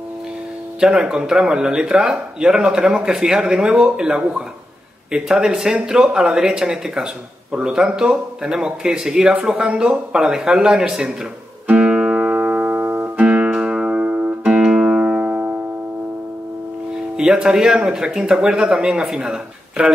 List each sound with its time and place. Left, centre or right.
0.7 s speech: centre
11.6 s music: centre; by 13.1 s right
13.2 s music: right
14.4 s music: centre
15.0 s music: right
17.2 s speech: centre